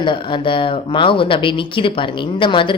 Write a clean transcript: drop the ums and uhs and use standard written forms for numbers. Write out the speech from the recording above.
அந்த மாவு வந்து அப்படியே நிற்கிது பாருங்கள். இந்த மாதிரி.